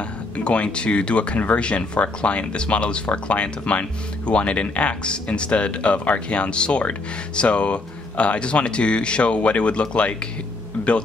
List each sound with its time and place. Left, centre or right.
0.4 s speech: left